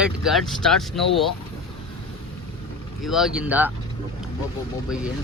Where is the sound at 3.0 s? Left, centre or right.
Centre.